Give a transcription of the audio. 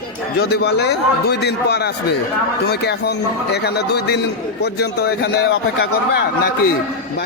যদি বলে 2 দিন পর আসবে, তুমি কি এখন এখানে 2 দিন পর্যন্ত এখানে অপেক্ষা করবে নাকি?